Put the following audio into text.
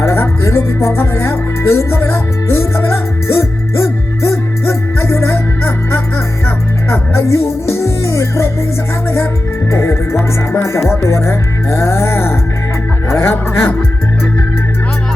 เอาละครับกลืนลูกปิงปองเข้าไปแล้วกลืนเข้าไปแล้วกลืนเข้าไปแล้วกลืนกลืนกลืนกลืนอ่ะอยู่ไหนอ่ะอ่ะอ่ะอ่ะอ่ะอ่ะอยู่นี่ปรบมือสักครั้งนะครับ โอ้โหเป็นความสามารถเฉพาะตัวนะฮะ เอาละครับอ่ะ